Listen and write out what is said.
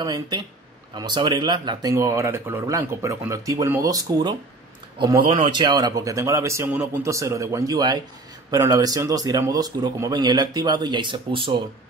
Vamos a abrirla, la tengo ahora de color blanco, pero cuando activo el modo oscuro o modo noche ahora, porque tengo la versión 1.0 de One UI, pero en la versión 2 dirá modo oscuro, como ven, él activado y ahí se puso.